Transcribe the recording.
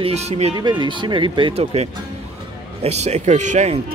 Bellissimi e di bellissimi, ripeto che è crescente.